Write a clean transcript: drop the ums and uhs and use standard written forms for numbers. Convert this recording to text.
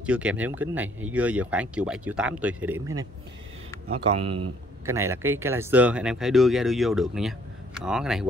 Chưa kèm theo ống kính này thì rơi về khoảng 1,7 triệu 8 tùy thời điểm anh em. Đó, còn cái này là cái laser anh em có thể đưa ra đưa vô được này nha. Đó, cái này.